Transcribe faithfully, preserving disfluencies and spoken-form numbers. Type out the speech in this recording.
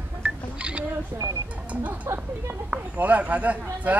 过来，快点，走。